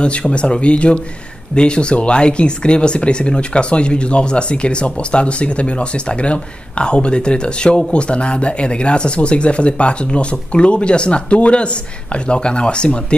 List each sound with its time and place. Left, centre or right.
0.0 s speech: left